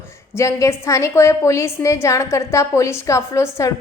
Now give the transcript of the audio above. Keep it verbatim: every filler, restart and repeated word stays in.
જે અંગે સ્થાનિકોએ પોલીસને જાણ કરતા પોલીસ કાફલો સ્થળ.